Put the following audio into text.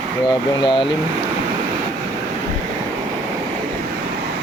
Grabe ang lalim.